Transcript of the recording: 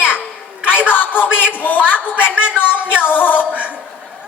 ใครบอกกูมีผัวกูเป็นแม่นมอยู่